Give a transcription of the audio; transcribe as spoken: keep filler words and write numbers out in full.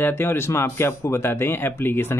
जाते हैं और इसमें आपके आपको बताते हैं एप्लीकेशन।